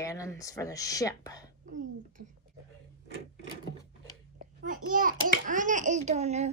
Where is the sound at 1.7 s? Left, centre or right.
Right.